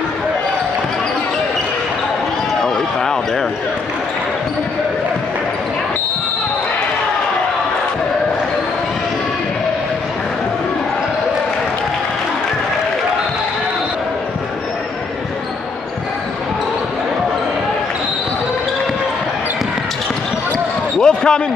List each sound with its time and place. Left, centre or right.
2.6 s basketball bounce: centre
21.0 s basketball bounce: centre